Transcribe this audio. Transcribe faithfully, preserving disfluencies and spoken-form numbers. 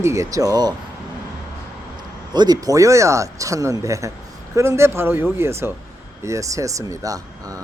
생기겠죠. 어디 보여야 찾는데, 그런데 바로 여기에서 이제 샜습니다. 아.